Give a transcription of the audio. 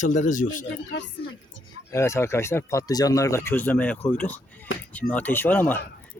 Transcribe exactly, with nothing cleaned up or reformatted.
Kız yoksa. Evet arkadaşlar, patlıcanları da közlemeye koyduk. Şimdi ateş var ama.